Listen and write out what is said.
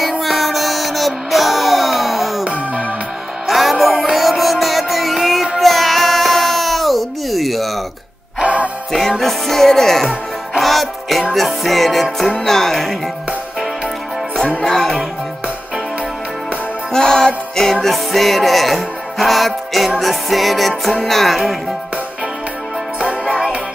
Round in a bum. I'm a ribbon at the heat out, New York. Hot in the city, hot in the city tonight. Tonight. Hot in the city, hot in the city tonight.